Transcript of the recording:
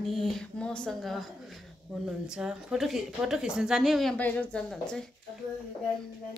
अनि मसँग हुनुहुन्छ। फोटो खिच्नु जाने, यहाँ बाहिर जाँदा हुन्छ।